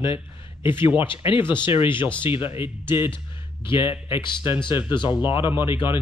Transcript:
If you watch any of the series, you'll see that it did get extensive. There's a lot of money gone